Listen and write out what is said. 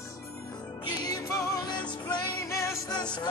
Evil is plain as the sky.